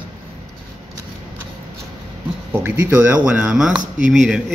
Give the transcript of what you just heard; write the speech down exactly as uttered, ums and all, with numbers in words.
Un poquitito de agua nada más y miren.